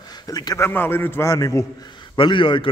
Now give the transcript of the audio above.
Eli tämä oli nyt vähän niinku väliaikainen.